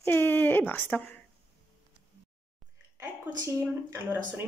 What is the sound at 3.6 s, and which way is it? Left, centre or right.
Speech, right.